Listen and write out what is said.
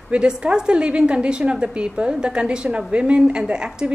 We discussed the living condition of the people, the condition of women, and the activities.